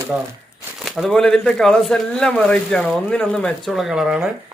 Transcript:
കേട്ടോ. അതുപോലെ ഇതിലത്തെ കളേഴ്സ് എല്ലാം വെറൈറ്റി ആണ്, ഒന്നിനൊന്ന് മെച്ചമുള്ള കളറാണ്.